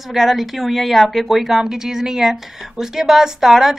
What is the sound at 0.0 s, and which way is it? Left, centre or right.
A woman's voice, centre.